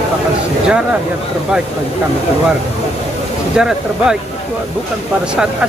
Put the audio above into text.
Merupakan sejarah yang terbaik bagi kami keluarga. Sejarah terbaik itu bukan pada saat.